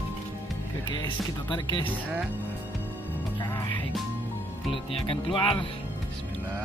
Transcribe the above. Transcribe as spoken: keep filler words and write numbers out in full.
Oke guys, kita tarik guys. Ya. Apakah belutnya akan keluar? Bismillah.